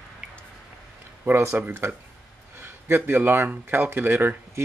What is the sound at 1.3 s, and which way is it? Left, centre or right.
Speech, right.